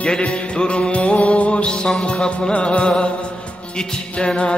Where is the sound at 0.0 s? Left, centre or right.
Left.